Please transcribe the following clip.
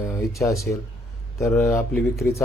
इच्छा असेल तर आपली विक्री.